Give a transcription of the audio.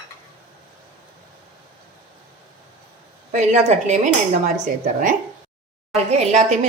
இப்போ எல்லா தட்டுலேயுமே நான் இந்த மாதிரி சேர்த்துட்றேன். எல்லாத்தையுமே.